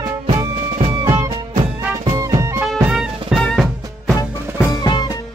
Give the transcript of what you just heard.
(no speech)